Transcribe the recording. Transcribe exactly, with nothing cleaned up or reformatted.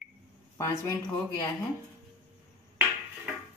पाँच मिनट हो गया है।